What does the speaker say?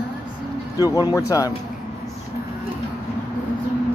Do it one more time.